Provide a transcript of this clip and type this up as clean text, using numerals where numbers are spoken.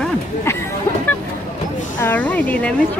Alrighty, let me